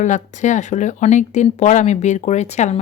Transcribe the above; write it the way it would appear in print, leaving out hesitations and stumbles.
লাগছে। আসলে অনেক দিন পর আমি বের করেছি।